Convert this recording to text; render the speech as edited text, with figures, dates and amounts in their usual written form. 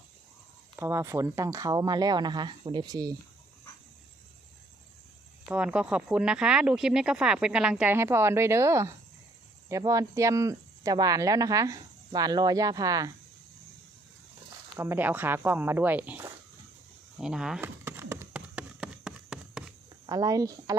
เพราะว่าฝนตั้งเขามาแล้วนะคะ คุณ FC พ่อออนก็ขอบคุณนะคะ ดูคลิปนี้ก็ฝากเป็นกำลังใจให้พ่อออนด้วยเด้อ เดี๋ยวพ่อออนเตรียมจะหว่านแล้วนะคะ หว่านรอย่าพา ก็ไม่ได้เอาขากล้องมาด้วย นี่นะคะ อะไรอะไร